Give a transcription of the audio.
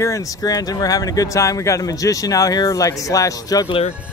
Here in Scranton, we're having a good time. We got a magician out here, like slash juggler.